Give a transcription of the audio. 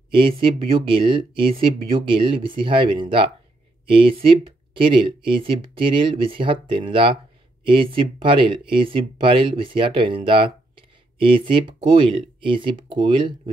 ඊසිබ් යුගිල්, ඊසිබ් යුගිල් 26 වෙනිදා. ඊසිබ් චිරිල්, ඊසිබ් චිරිල් 27 වෙනිදා. ඊසිබ් පරිල්, ඊසිබ් පරිල් 28 වෙනිදා. ඊසිබ් කුයිල්, ඊසිබ් කුයිල්.